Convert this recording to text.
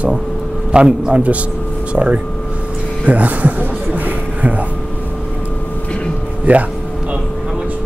So I'm just sorry. Yeah. Yeah. Yeah. How much